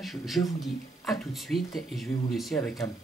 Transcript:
Je vous dis à tout de suite et je vais vous laisser avec un